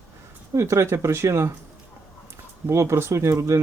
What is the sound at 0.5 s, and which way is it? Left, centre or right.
Speech, right.